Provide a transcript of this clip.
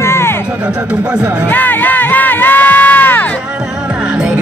야야야야!